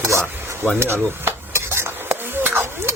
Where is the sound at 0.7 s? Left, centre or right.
Right.